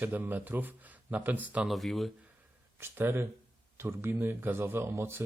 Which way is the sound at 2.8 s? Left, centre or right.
Right.